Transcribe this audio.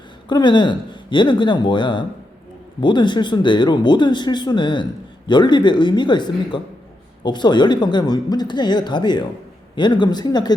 그러면은 얘는 그냥 뭐야? 모든 실수인데 여러분, 모든 실수는 연립의 의미가 있습니까? 없어. 연립하면 그냥 문제 그냥 얘가 답이에요. 얘는 그럼 생략해.